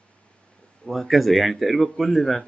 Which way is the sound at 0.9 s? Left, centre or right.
Centre.